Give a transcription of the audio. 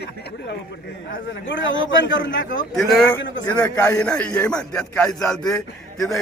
गुडघा open करून दाखव. तिथं काही नाही, हे म्हणतात काय चालते तिथं.